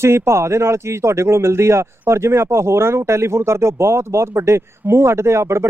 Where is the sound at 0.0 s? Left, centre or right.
Right.